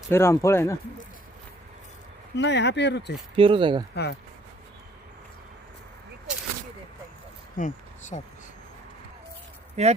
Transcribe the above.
हे रामफळ आहे ना? नाही, हा पेरूच आहे. पेरूच आहे का? हा. साफ. या.